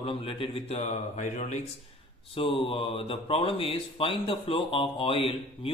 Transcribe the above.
Related with hydraulics. So the problem is find the flow of oil mu.